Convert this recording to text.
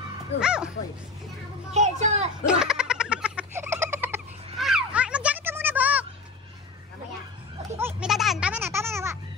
Ow! Headshot! Ay, mag-jacket ka muna, Bok! Mamaya. Uy, may dadaan. Tama na, wa.